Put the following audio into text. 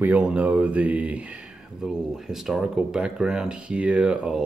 We all know the little historical background here. I'll